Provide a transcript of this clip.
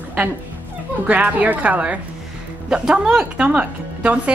And grab your color. Don't look, don't look. Don't say.